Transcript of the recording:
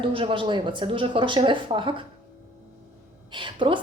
Дуже важливо, це дуже хороший лайфхак. Просто.